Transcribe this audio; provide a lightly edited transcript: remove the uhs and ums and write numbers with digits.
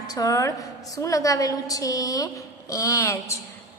પાછળ શું લગાવેલું છે? એચ.